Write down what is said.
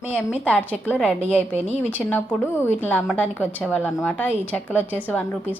మీ అమ్మి తాటి చెక్కలు రెడీ అయిపోయినాయి. ఇవి చిన్నప్పుడు వీటిని అమ్మడానికి వచ్చేవాళ్ళు అనమాట. ఈ చెక్కలు వచ్చేసి 1 రూపీస్.